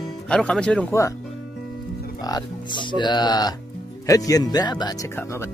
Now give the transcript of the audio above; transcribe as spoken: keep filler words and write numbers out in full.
Aro kama chirong kwa. Acha. Het yen ba ba che kama.